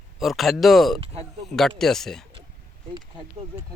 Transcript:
ওর খাদ্য ঘাটতি আছে। এই খাদ্য যে।